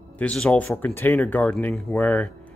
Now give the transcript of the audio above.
This is all for container gardening, where